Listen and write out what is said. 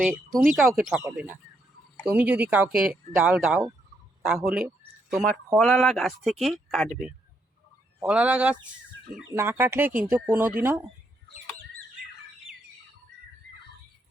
তুমি কাউকে ঠকাবে না। তুমি যদি কাউকে ডাল দাও তাহলে তোমার ফলালা গাছ থেকে কাটবে। ফলালা গাছ না কাটলে কিন্তু কোনো দিনও।